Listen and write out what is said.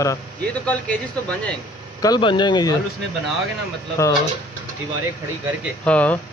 ये तो कल केजेस तो बन जाएंगे। कल बन जाएंगे ये। कल उसने बना के ना, मतलब दीवारें खड़ी करके। हाँ।